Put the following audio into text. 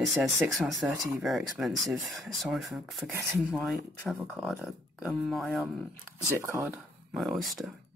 It says £6.30, very expensive. Sorry for forgetting my travel card, my zip card, my Oyster.